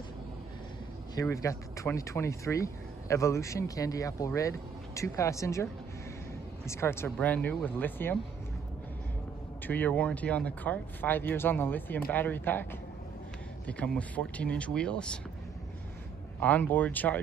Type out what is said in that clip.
Here we've got the 2023 Evolution Candy Apple Red 2-passenger. These carts are brand new with lithium. 2-year warranty on the cart, 5 years on the lithium battery pack. They come with 14-inch wheels, onboard charge.